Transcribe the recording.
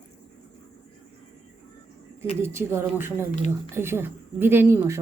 দিয়ে দিচ্ছি গরম মশলার গুঁড়ো, এই বিরিয়ানি মশলা।